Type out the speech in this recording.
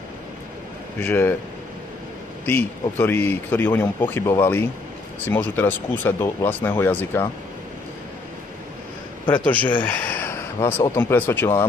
Že tí, ktorí o ňom pochybovali, si môžu teraz skúsať do vlastného jazyka, pretože vás o tom presvedčila.